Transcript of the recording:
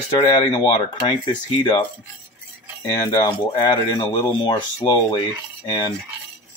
Start adding the water. Crank this heat up, and we'll add it in a little more slowly and